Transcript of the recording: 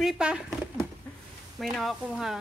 Free pa. May nakakuha.